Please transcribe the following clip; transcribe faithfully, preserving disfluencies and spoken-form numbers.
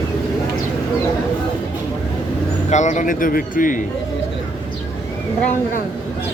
কালারটা নিতে হবে একটু। Brown brown.